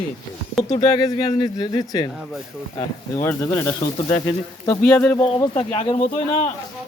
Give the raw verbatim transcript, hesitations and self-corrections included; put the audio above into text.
সত্তর টাকা কেজি পেঁয়াজ নি- দিচ্ছেন? এবার দেখুন, এটা সত্তর টাকা কেজি। তো পেঁয়াজের অবস্থা কি আগের মতোই না?